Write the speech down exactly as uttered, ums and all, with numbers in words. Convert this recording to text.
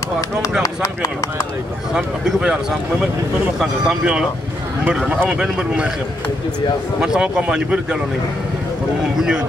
Waaw, doomu daangu champion la. Wax dëgg fa yàlla, sam ma ma ma sànq champion la, mbër la. Man amul benn mbër bu may xeeb. Man sama combat ñu bëri delloo nañ ko. Kon moom bu ñëwee.